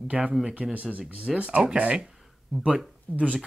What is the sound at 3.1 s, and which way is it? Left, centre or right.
Speech, left.